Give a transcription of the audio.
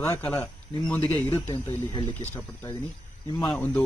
ಸದಾಕಾಲ ನಿಮ್ಮೊಂದಿಗೆ ಇರುತ್ತೆ ಅಂತ ಇಲ್ಲಿ ಹೇಳಲಿಕ್ಕೆ ಇಷ್ಟಪಡ್ತಾ ಇದ್ದೀನಿ. ನಿಮ್ಮ ಒಂದು.